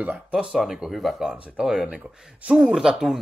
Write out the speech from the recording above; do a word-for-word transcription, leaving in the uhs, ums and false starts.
Hyvä. Tossa on niinku hyvä kansi. Toi on niinku suurta.